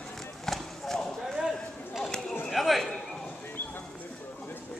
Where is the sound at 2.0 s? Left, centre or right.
Centre.